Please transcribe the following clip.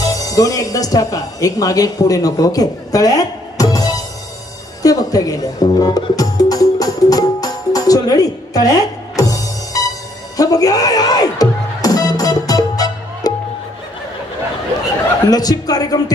दोन्ही एकदाच टाका, एक मागे एक पुढे नको. ओके, तळ्यात ते बघता गेल्या. चल रेडी, तळ्यात हे बघ. नशीब कार्यक्रम.